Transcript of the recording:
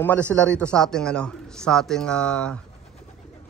Umalis sila rito sa ating ano, sa ating.